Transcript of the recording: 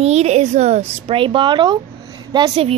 Need is a spray bottle. That's if you